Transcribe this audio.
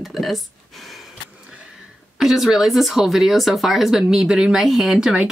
This. I just realized this whole video so far has been me putting my hand to my